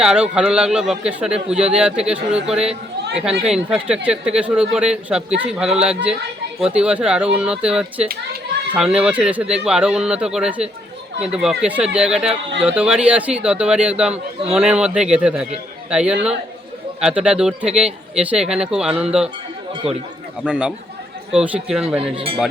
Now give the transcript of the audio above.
আরও ভালো লাগলো বক্রেশ্বরে পুজো দেওয়া থেকে শুরু করে এখানকার ইনফ্রাস্ট্রাকচার থেকে শুরু করে সব কিছুই ভালো লাগছে। প্রতি বছর আরও উন্নত হচ্ছে, সামনের বছর এসে দেখবো আরও উন্নত করেছে। কিন্তু বক্রেশ্বর জায়গাটা যতবারই আসি ততবারই একদম মনের মধ্যে গেঁথে থাকে। তাই জন্য এতটা দূর থেকে এসে এখানে খুব আনন্দ করি। আপনার নাম? কৌশিক কিরণ ব্যানার্জি। বাড়ি?